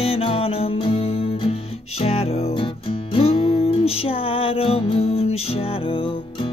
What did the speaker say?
On a moon shadow, moon shadow, moon shadow.